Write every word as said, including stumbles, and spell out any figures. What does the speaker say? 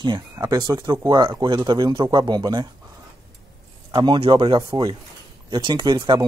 A pessoa que trocou a correia outra vez não trocou a bomba, né? A mão de obra já foi. Eu tinha que verificar a bomba.